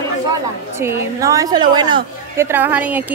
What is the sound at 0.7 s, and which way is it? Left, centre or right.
A woman's voice, centre.